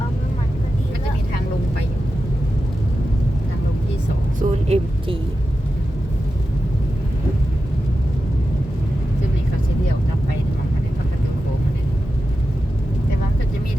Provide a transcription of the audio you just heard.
ปั๊มน้ำมันก็ดี มันจะมีทางลงไปอยู่ ทางลงที่สอง ศูนย์ MG ซึ่งนี่เขาจะเลี้ยวกลับไปมองมาได้พักกระตูโค้งมาเลย แต่ว่ามันก็จะมี